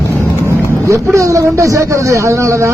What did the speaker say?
எப்படி அதுல கொண்டு சேர்க்கிறது? அதனாலதான்.